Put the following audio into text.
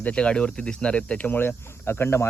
त्याच्या गाडीवरती दिसणार आहेत. त्याच्यामुळे अखंड.